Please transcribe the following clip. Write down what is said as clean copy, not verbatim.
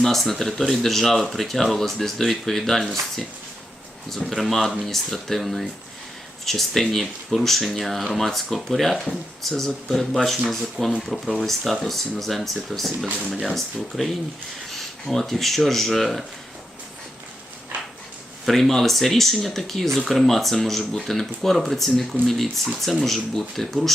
Нас на території держави притягувалось десь до відповідальності, зокрема адміністративної, в частині порушення громадського порядку, це передбачено законом про правовий статус іноземців та осіб без громадянства в Україні. От, якщо ж приймалися рішення такі, зокрема, це може бути непокора працівнику міліції, це може бути порушення.